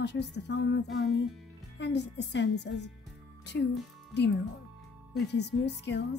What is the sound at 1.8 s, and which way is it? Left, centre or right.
Speech, left.